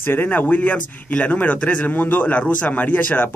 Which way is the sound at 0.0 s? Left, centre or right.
Left.